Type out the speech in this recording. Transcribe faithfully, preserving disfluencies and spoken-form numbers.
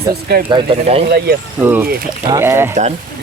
Subscribe. Gaitan kay? Oh. Yeah. Gaitan?